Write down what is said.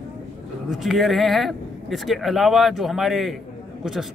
रुचि ले रहे हैं। इसके अलावा जो हमारे कुछ